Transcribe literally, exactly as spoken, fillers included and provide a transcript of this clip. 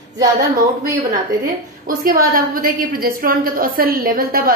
ज्यादा अमाउंट में ये बनाते थे। उसके बाद आपको पता है कि प्रोजेस्टेरोन का तो असल लेवल तब।